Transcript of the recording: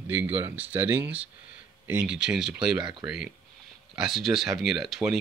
Then you can go down to settings and you can change the playback rate. I suggest having it at 20.